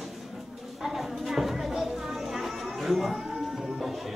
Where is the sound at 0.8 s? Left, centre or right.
Centre.